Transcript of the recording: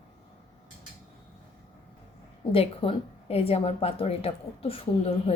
দেখুন, এই যে আমার পাতুরিটা কত সুন্দর হয়ে।